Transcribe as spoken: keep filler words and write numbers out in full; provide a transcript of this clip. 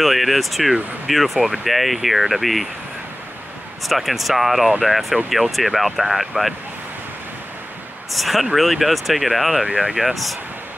Really, it is too beautiful of a day here to be stuck inside all day. I feel guilty about that, but the sun really does take it out of you, I guess.